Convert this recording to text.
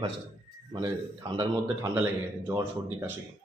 মানে ঠান্ডার মধ্যে ঠান্ডা লেগে গেছে, জ্বর, সর্দি, কাশি।